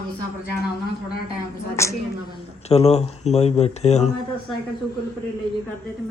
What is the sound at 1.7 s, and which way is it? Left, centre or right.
Speech, centre.